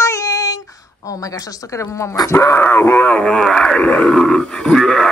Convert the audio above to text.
Oh my gosh, let's look at him one more time.